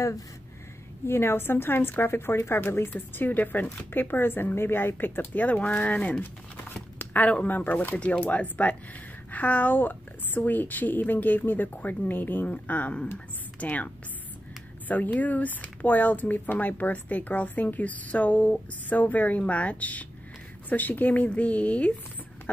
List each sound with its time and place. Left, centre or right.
1.0 s a woman's voice: left
14.9 s speech: left